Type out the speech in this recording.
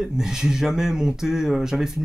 Mais j'ai jamais monté, j'avais filmé.